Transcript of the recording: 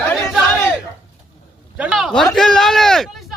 వర్ధిల్లాలి.